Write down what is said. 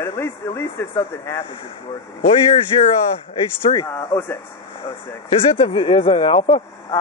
At least if something happens, it's worth it. What year is your H3? 06. 06. Is it an Alpha?